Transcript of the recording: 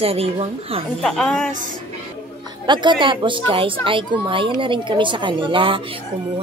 Sariwang hangin. Ang taas. Pagkatapos guys ay gumaya na rin kami sa kanila. Kumuha